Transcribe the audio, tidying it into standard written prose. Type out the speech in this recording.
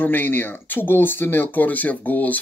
Romania, 2-0, courtesy of goals